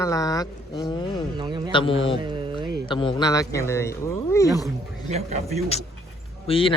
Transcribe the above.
ารัก น้องยังไม่ ตะมูก อาบน้ำเลย ตะมูกน่ารักจังเลยอุ้ย แมวกาฟิว วี